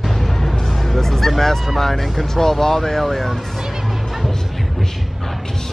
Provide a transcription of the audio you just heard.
This is the mastermind in control of all the aliens.